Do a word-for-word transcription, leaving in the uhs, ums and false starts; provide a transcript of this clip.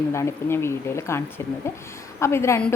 ഇപ്പം ഞാൻ വീഡിയോയിൽ കാണിച്ചിരുന്നത്. അപ്പോൾ ഇത് രണ്ടും.